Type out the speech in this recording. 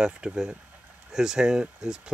Left of it. His